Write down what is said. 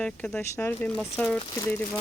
Arkadaşlar ve masa örtüleri var.